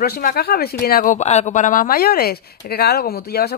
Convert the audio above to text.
Próxima caja, a ver si viene algo para más mayores. Es que claro, como tú ya vas a